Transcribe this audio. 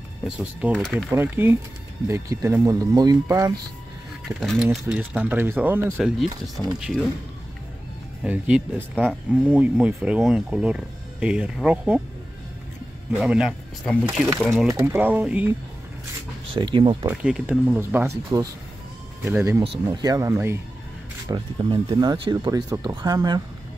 Eso es todo lo que hay por aquí. De aquí tenemos los moving parts, que también estos ya están revisadones. El Jeep está muy chido. El Jeep está muy muy fregón en color rojo. La verdad está muy chido, pero no lo he comprado. Y seguimos por aquí. Aquí tenemos los básicos, que le dimos una ojeada. No hay prácticamente nada chido. Por ahí está otro Hummer.